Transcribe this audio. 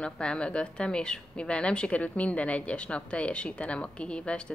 Nap áll mögöttem, és mivel nem sikerült minden egyes nap teljesítenem a kihívást,